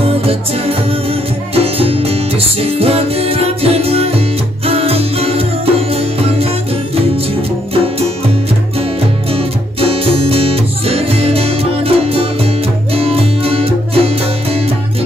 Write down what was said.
The time. It's 1:15. I'm out.